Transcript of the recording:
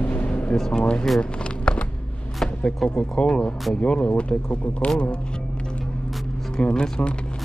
This one right here. With that Coca-Cola, the Yola with that Coca-Cola. Scan this one.